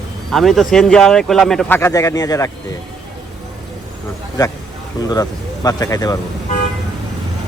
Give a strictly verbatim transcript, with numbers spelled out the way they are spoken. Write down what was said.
আমি তো সেনজি আর করলাম একটু ফাঁকা জায়গা নিয়ে যা রাখতে। হ্যাঁ, যাক সুন্দর আছে, বাচ্চা খাইতে পারবো।